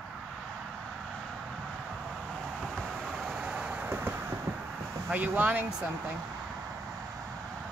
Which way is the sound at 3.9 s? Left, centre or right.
Right.